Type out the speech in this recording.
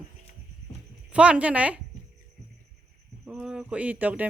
ฟ้อนจั่งใด โอ้ เก้าอี้ตกได้